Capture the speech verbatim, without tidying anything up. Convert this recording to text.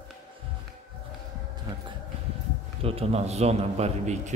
Так, тут у нас зона барбекю.